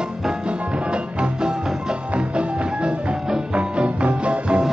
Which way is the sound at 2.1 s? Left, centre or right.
Right.